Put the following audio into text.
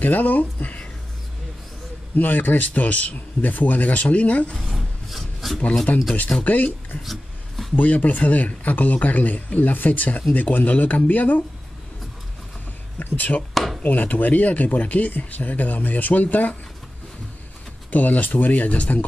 Quedado. No hay restos de fuga de gasolina, por lo tanto está ok. Voy a proceder a colocarle la fecha de cuando lo he cambiado. He hecho una tubería que hay por aquí, se había quedado medio suelta. Todas las tuberías ya están